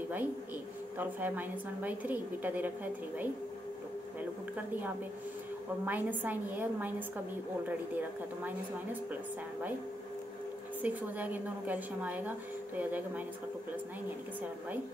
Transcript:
By ए। तो alpha है -1/3, beta दे रखा है 3/2, वैल्यू पुट कर दी यहाँ पे, और माइनस साइन ये है और माइनस का भी ऑलरेडी दे रखा है, तो minus minus plus 7/6 हो जाएगा, इन दोनों का एलसीएम आएगा तो ये आ जाएगा माइनस का 2 प्लस 9 यानी कि 7 बाई।